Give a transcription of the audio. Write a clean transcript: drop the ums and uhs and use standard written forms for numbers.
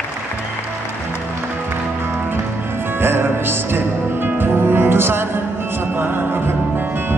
Every step to silence of my.